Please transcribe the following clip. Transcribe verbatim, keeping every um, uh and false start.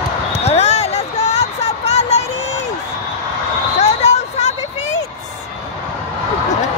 All right, let's go have some fun, ladies. Show those happy feet.